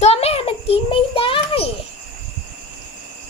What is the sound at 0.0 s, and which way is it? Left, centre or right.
Child singing, left.